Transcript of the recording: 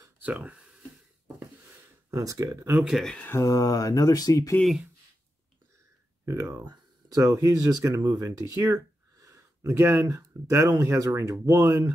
So that's good. Okay, another CP. Here we go. So he's just going to move into here. Again, that only has a range of 1.